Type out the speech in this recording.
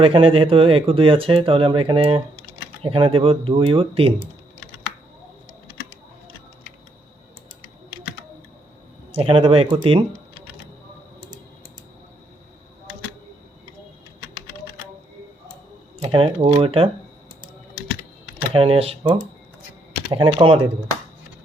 এখানে যেহেতু 1 ও 2 আছে, তাহলে আমরা এখানে এখানে দেব 2 ও 3, এখানে দেবো 1 ও 3, এখানে ও এটা এখানে নিয়ে আসবো, এখানে কমা দিয়ে দেবো।